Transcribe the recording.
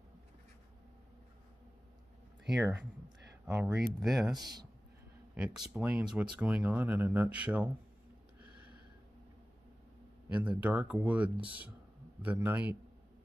Here, I'll read this. It explains what's going on in a nutshell. In the dark woods, the night.